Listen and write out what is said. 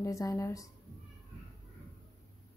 Designers.